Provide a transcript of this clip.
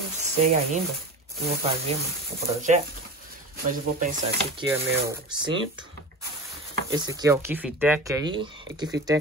Não sei ainda o que eu vou fazer o projeto. Mas eu vou pensar, esse aqui é meu cinto. Esse aqui é o Kiftec aí. O Kiftec.